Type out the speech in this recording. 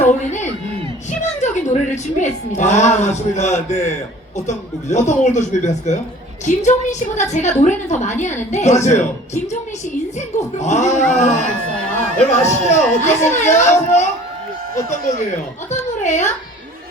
어울리는 희망적인 노래를 준비했습니다. 아, 맞습니다. 네. 어떤 곡이죠? 어떤 곡을 또 준비했을까요? 김종민 씨보다 제가 노래는 더 많이 하는데 맞아요. 김종민 씨 인생곡으로 불리는 노래가 있어요. 여러분 아시죠? 어떤 아시나요? 곡이죠? 아세요? 어떤 곡이에요? 어떤 노래예요?